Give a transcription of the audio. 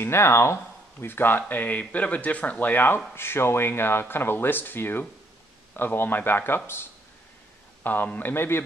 Now we've got a bit of a different layout showing kind of a list view of all my backups. It may be a